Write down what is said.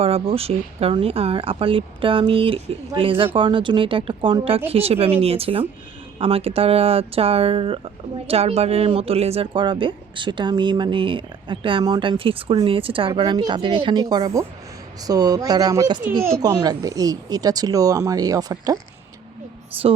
করাবো সে কারণে। আর আপার লিপটা আমি লেজার করানোর জন্য এটা একটা কন্ট্যাক্ট হিসেবে আমি নিয়েছিলাম। আমাকে তারা চারবারের মতো লেজার করাবে, সেটা আমি মানে একটা অ্যামাউন্ট আমি ফিক্স করে নিয়েছি, চারবার আমি তাদের এখানেই করাবো। সো তারা আমার কাছ থেকে একটু কম রাখবে। এটা ছিল আমার এই অফারটা। সো।